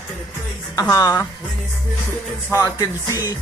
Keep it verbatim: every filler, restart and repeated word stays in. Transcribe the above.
อ่าฮะ พอกันซี.